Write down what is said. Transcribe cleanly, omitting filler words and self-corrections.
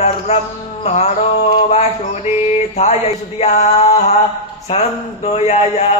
ब्रह्मणो वसुनीथाय सुधियाः सन्तु।